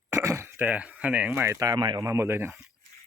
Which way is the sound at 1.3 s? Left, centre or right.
Right.